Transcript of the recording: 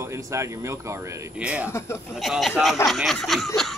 Inside your milk already. Yeah, that's all soggy and nasty.